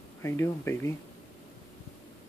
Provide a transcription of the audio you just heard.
How you doing, baby?